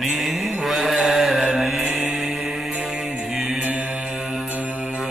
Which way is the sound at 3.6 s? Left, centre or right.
Right.